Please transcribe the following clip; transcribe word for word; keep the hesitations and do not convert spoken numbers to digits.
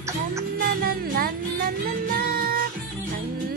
나나나나나나나.